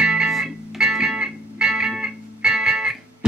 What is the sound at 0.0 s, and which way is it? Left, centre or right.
Music, right.